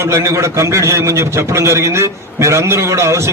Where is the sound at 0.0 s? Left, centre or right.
Right.